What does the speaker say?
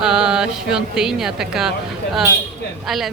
Świątynia, така а-ля.